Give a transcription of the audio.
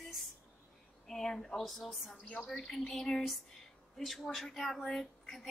And also some yogurt containers, dishwasher tablet.